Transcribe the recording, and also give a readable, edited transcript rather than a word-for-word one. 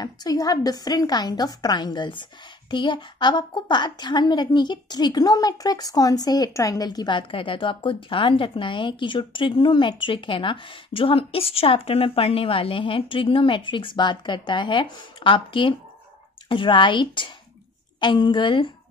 So you have different kind of triangles, ठीक है। अब आपको बात ध्यान में रखनी है कि ट्रिग्नोमेट्रिक्स कौन से ट्रायंगल की बात करता है, तो आपको ध्यान रखना है कि जो ट्रिग्नोमेट्रिक है ना, जो हम इस चैप्टर में पढ़ने वाले हैं, ट्रिग्नोमेट्रिक्स बात करता है आपके राइट एंगल।